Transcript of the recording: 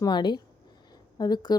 ಮಾಡಿ ಅದಕ್ಕೆ.